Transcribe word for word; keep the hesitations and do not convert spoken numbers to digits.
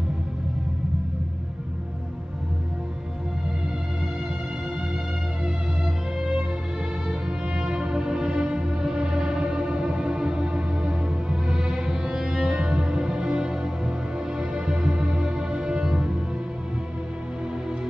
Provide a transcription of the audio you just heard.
(no speech)